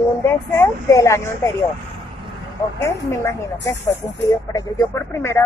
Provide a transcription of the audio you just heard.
Un deseo del año anterior, ¿ok? Me imagino que fue cumplido por ellos. Yo por primera